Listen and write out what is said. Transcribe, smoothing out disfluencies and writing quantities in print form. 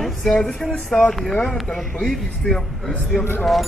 So I'm just going to start here, tell a brief history of the castle.